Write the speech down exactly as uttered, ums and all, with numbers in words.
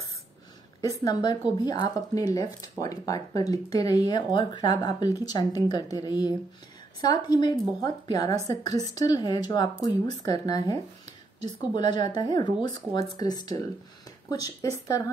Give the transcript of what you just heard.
इस नंबर को भी आप अपने left body part पर लिखते रहिए और क्रैब एप्पल की चैंटिंग करते रहिए। साथ ही में एक बहुत प्यारा सा क्रिस्टल है जो आपको यूज़ करना है, जिसको बोला जाता है rose quartz crystal. कुछ इस तरह।